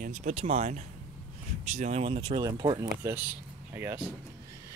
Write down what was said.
But to mine, which is the only one that's really important with this, I guess.